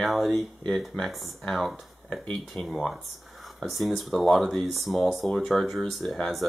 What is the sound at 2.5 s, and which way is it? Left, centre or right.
Speech, left.